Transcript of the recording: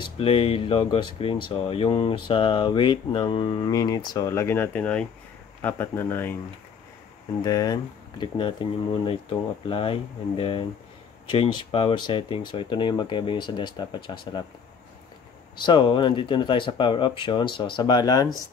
Display logo screen. So, yung sa wait ng minutes, so lagyan natin ay 4 na 9. And then, click natin yung muna itong apply. And then, change power setting. So, ito na yung magkaiba yung sa desktop at saka sa laptop. So, nandito na tayo sa power option. So, sa balance,